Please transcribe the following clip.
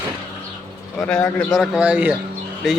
અરે આગળ બરકવા આવી છે.